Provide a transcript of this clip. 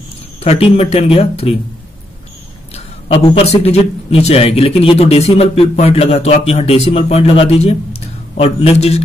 13 में 10 गया 3। अब ऊपर से एक डिजिट नीचे आएगी, लेकिन ये तो डेसिमल पॉइंट लगा, तो आप यहाँ डेसिमल पॉइंट लगा दीजिए और नेक्स्ट डिजिट।